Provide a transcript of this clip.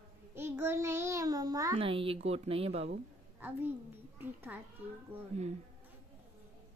ये गोट नहीं है मम्मा। नहीं, ये गोट नहीं है बाबू। अभी दिखाती हूँ गोट।